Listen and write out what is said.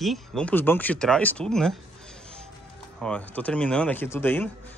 Vamos pros bancos de trás, tudo, né? Ó, tô terminando aqui tudo ainda.